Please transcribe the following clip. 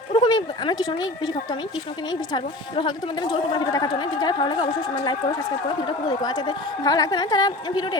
ওরকমই আমার কৃষ্ণ নিয়েই বেশি ভক্ত, আমি কৃষ্ণকে নিয়েই বেশি ছাড়বো। এবার হয়তো তোমাদের আমি জোর করবো ভিডিও দেখার জন্য। যদি যারা ভালো লাগে অবশ্যই লাইক করো, সাবস্ক্রাইব করো, ভিডিওটা পুরো দেখো। আর যাদের ভালো লাগবে না তারা ভিডিওটা।